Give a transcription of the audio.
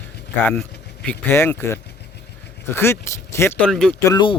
การพลิกแพลงเกิด ก็คือเฮ็ดจนรู้